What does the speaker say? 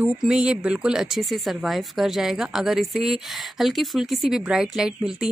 धूप में ये बिल्कुल अच्छे से सर्वाइव कर जाएगा। अगर इसे हल्की फुल्की सी भी ब्राइट लाइट मिलती।